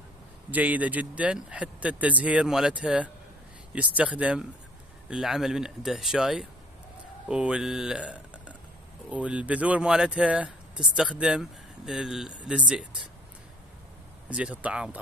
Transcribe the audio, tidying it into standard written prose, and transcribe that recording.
جيدة جدا، حتى التزهير مالتها يستخدم للعمل من عنده شاي، والبذور مالتها تستخدم للزيت، زيت الطعام.